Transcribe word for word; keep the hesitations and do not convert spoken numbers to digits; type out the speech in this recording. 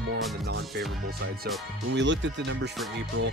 More on the non-favorable side. So when we looked at the numbers for April,